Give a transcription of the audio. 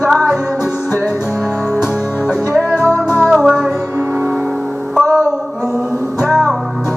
Dying to stay. I get on my way. Hold me down.